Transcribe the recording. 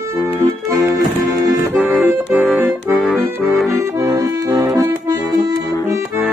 (no speech)